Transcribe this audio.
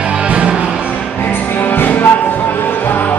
Makes me feel like a